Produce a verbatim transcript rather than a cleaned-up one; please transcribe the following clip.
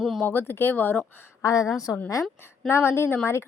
முகத்துக்கே வரும். அதை தான் சொன்னேன். நான் வந்து இந்த மாதிரி.